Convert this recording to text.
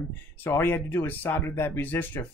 So all you had to do is solder that resistor.